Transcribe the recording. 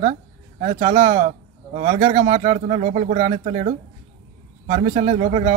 ఆయన చాలా వల్గర్గా మాట్లాడుతున్నారు, లోపలికి కూడా రానిత్తలేడు, పర్మిషన్ లేదు లోపలికి.